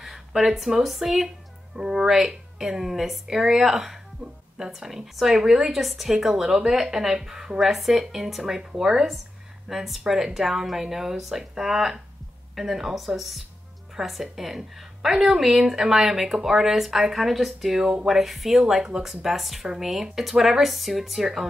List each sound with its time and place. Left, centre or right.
0.0 s a woman's voice: centre
4.2 s speech: right
4.6 s a woman's voice: centre